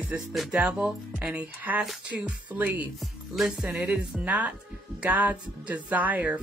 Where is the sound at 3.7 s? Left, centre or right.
Centre.